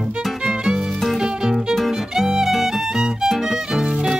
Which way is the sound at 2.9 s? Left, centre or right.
Centre.